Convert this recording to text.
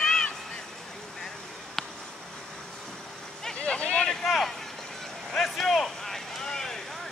¡Vamos, Mónica! ¡Recio!